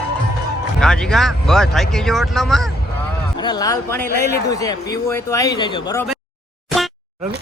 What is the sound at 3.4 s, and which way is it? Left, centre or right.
Speech, centre.